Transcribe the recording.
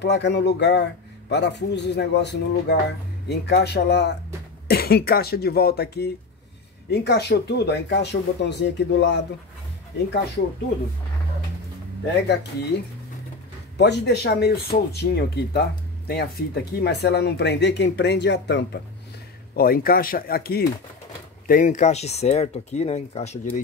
Placa no lugar, parafusa os negócios no lugar, encaixa lá, encaixa de volta aqui, encaixou tudo, ó, encaixa o botãozinho aqui do lado, encaixou tudo, pega aqui, pode deixar meio soltinho aqui, tá? Tem a fita aqui, mas se ela não prender, quem prende é a tampa. Ó, encaixa aqui, tem o encaixe certo aqui, né? Encaixa direitinho.